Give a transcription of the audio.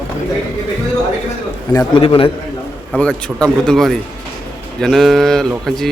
आणि आतमध्ये पण आहेत. हा बघा छोटा मृदुंगवाणी, ज्यानं लोकांची.